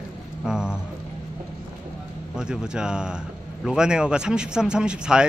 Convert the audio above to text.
어디 보자. 로간에어가 33, 34에